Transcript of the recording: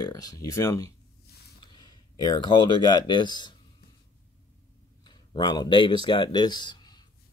You feel me? Eric Holder got this. Ronald Davis got this.